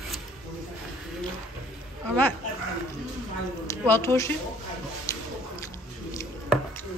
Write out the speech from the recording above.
All right. Well, Toshi.